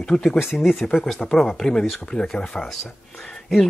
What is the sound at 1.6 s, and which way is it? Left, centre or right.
Speech, centre.